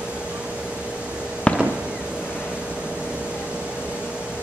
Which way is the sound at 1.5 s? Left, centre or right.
Left.